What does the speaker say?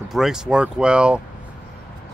The brakes work well.